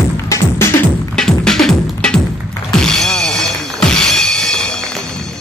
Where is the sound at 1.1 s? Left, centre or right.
Centre.